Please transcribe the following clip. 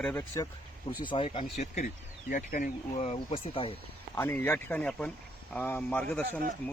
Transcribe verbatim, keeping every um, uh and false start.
पर्यवेक्षक, कृषी सहाय्यक आणि शेतकरी या ठिकाणी उ- उपस्थित आहे आणि या ठिकाणी आपण अ, मार्गदर्शन.